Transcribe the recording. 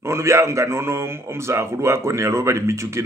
Nono bya nga nono omusakhulu akonialo bali Michuki.